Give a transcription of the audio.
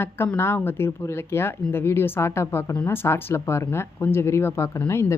வணக்கம், நான் உங்கள் திருப்பூர் இலக்கியா. இந்த வீடியோ ஷார்ட்டாக பார்க்கணுன்னா ஷார்ட்ஸில் பாருங்கள், கொஞ்சம் விரிவாக பார்க்கணுன்னா இந்த.